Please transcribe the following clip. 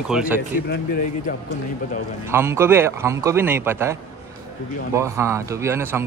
खोल सकती। ऐसी ब्रांड भी रहेगी जो आपको नहीं पता होगा। नहीं, हमको भी नहीं पता है। हाँ, to be honest. हम।